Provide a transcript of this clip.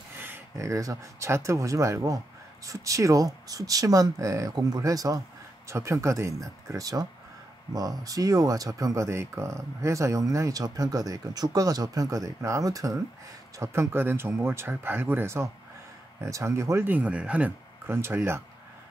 예, 그래서 차트 보지 말고 수치만 공부를 해서 저평가돼 있는, 그렇죠? 뭐 CEO가 저평가돼 있건 회사 역량이 저평가돼 있건 주가가 저평가돼 있건 아무튼 저평가된 종목을 잘 발굴해서 장기 홀딩을 하는 그런 전략.